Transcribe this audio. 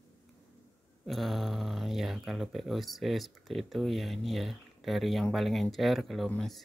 Ya kalau POC seperti itu ya, ini ya dari yang paling encer. Kalau masih